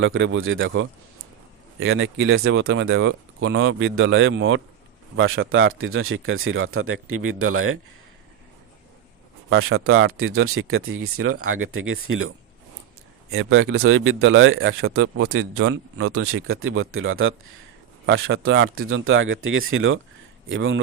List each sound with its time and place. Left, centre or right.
0.0 s speech: right
9.5 s speech: right
13.3 s speech: right